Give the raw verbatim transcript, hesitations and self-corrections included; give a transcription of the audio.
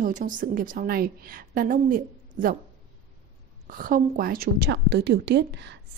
Trong sự nghiệp sau này. Đàn ông miệng rộng không quá chú trọng tới tiểu tiết.